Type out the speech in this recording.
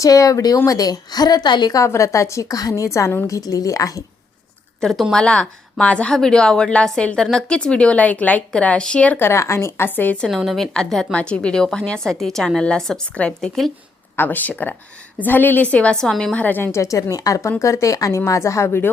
या व्हिडिओमध्ये हरतालिका व्रताची कहाणी जाणून घेतलेली आहे. तर तुम्हाला माझा हा व्हिडिओ आवडला असेल तर नक्कीच व्हिडिओला एक लाईक करा, शेअर करा आणि असेच नवनवीन अध्यात्माची व्हिडिओ पाहण्यासाठी चॅनलला सबस्क्राईब देखील अवश्य करा. झालेली सेवा स्वामी महाराजांच्या चरणी अर्पण करते आणि माझा हा व्हिडिओ.